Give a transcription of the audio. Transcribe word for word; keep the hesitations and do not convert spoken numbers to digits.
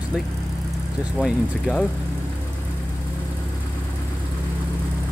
Just waiting to go.